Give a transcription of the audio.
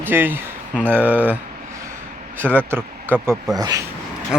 Селектор КПП.